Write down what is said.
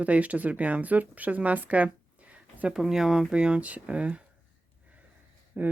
Tutaj jeszcze zrobiłam wzór przez maskę. Zapomniałam wyjąć.